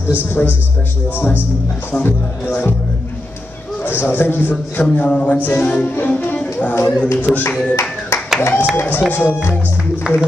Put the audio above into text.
This place especially, it's nice and funky, and I really like it. And so thank you for coming out on a Wednesday night. We really appreciate it. A special thanks to you for